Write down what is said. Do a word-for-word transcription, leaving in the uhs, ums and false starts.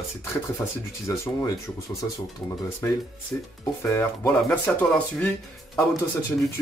C'est très très facile d'utilisation et tu reçois ça sur ton adresse mail, c'est offert. Voilà, merci à toi d'avoir suivi. Abonne-toi à cette chaîne YouTube.